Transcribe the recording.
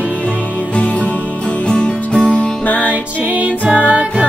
Relieved. My chains are